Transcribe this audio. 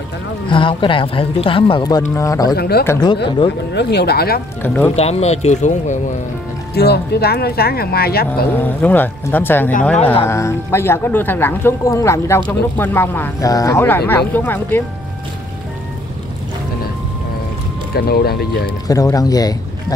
À, không, cái này không phải của chú Tám mà của bên đội Cần Đước. Cần Đước. Rất nhiều đội lắm. Cần Đước. Chú Tám chưa xuống phải không? Chưa, chú Tám nói sáng ngày mai giáp cử. Đúng rồi, anh Tám Sang thì nói là bây giờ có đưa thằng Lặng xuống cũng không làm gì đâu, trong lúc mênh mông mà. Nổi là mấy ông xuống mấy ông kiếm. Đây nè, cano đang đi về nè. Cano đang về.